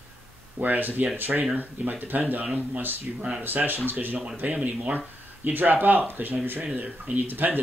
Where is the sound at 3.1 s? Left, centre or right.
Centre.